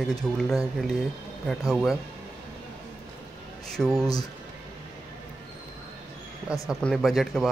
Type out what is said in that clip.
झूलने के लिए बैठा हुआ है। शूज़ बस अपने बजट के।